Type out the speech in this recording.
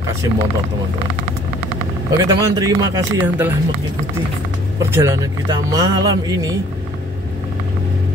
Kasih motor teman-teman. Oke teman, terima kasih yang telah mengikuti perjalanan kita malam ini.